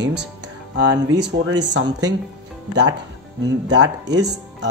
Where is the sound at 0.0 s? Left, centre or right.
Right.